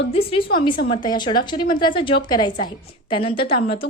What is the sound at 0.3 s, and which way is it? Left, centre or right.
A woman's voice, left.